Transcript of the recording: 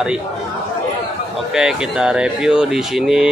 Oke, kita review di sini.